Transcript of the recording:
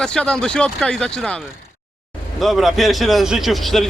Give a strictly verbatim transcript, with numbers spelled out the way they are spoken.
Siadam do środka i zaczynamy. Dobra, pierwszy raz w życiu w czterdzieści.